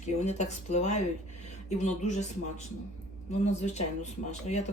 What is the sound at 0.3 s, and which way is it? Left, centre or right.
Speech, left.